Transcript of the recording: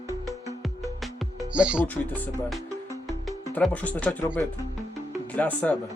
Накручуйте себе. Треба щось почати робити для себе.